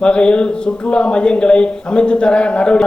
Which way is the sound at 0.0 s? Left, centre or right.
Centre.